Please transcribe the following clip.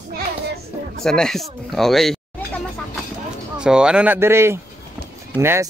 Sa nest. Okay. So ano na dire? Nest.